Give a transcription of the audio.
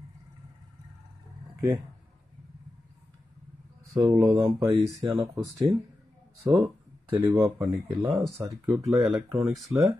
Okay, so இவ்வளோதான்ப்பா ஈஸியான question. So தெளிவாக பண்ணிக்கலாம். சர்க்கியூட்டில் எலக்ட்ரானிக்ஸில்.